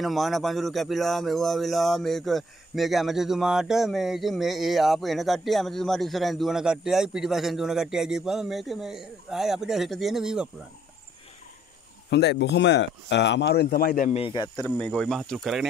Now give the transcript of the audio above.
මාන පඳුරු කැපිලා මෙව්වා වෙලා මේක ඇමතිතුමාට මේ ඉතින් මේ ඒ ආපු එන කට්ටිය ඇමතිතුමාට ඉස්සරහින් දුවන කට්ටියයි පිටිපස්සෙන් දුවන කට්ටියයි ගිහපුවම මේක මේ ආයේ අපිට හෙට තියෙන වී වපුරන්න. හොඳයි, බොහොම අමාරුවෙන් තමයි දැන් මේක ඇත්තටම මේ ගොවි මහතුරු කරගෙන.